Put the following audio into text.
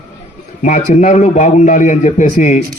మా చిన్నారులు బాగుండాలి అని చెప్పేసి.